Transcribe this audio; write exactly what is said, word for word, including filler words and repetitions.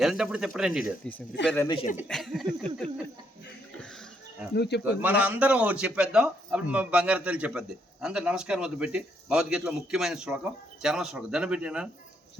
ఎలాంటప్పుడు తిప్పరండి వీడు. ఈ పేరు రమేష్ అండి. నువ్వు చెప్పు. మనం అందరం ఒకటి చెప్పేద్దాం, అప్పుడు మా బంగారు తల్లి చెప్పేద్ది. అందరు నమస్కారం వద్దు పెట్టి భగవద్గీతలో ముఖ్యమైన శ్లోకం చరమ శ్లోకం దండ పెట్టినా.